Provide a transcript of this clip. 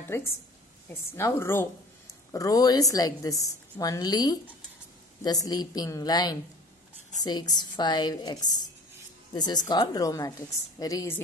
Matrix. Yes. Now row. Row is like this. Only the sleeping line. 6, 5, X. This is called row matrix. Very easy.